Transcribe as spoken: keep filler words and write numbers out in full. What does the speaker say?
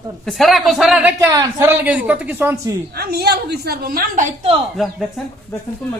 সেরা কো সেরা রেখান সেরা লেগে কত কিছু আনছি। আমি আলু বিচারবো মান ভাই তো। যা দেখছেন দেখছেন কোন।